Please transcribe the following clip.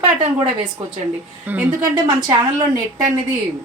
Pattern కూడా వేసుకోవచ్చండి. ఎందుకంటే మన ఛానల్లో నెట్ అనేది.